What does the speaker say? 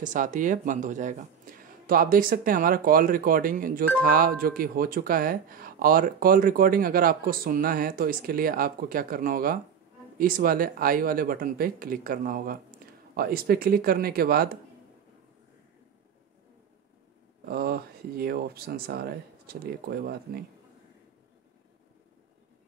के साथ ही ये बंद हो जाएगा। तो आप देख सकते हैं हमारा कॉल रिकॉर्डिंग जो था जो कि हो चुका है। और कॉल रिकॉर्डिंग अगर आपको सुनना है तो इसके लिए आपको क्या करना होगा, इस वाले आई वाले बटन पे क्लिक करना होगा। और इस पे क्लिक करने के बाद ये ऑप्शन आ रहा है, चलिए कोई बात नहीं।